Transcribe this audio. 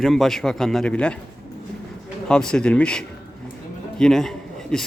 Başbakanları bile hapsedilmiş. Yine.